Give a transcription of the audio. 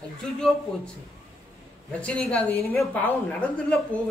ஐயோ போச்சு, ரஜினிகாந்த் இனிமே பாவம் நடந்துல போக.